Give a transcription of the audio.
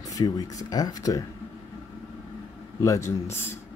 A few weeks after Legends.